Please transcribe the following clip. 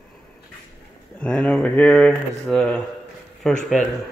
And then over here is the first bedroom.